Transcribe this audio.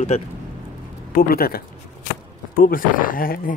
Tata. Pup lui tata. Pup lui tata.